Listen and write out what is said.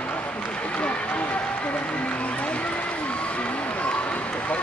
いや、これ、だいぶ前に。